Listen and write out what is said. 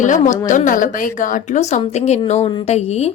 మొత్తం 40 ఘాట్లు సంథింగ్ ఎన్నో ఉంటాయి.